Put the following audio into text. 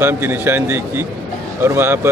की निशानदेही की और वहाँ पर।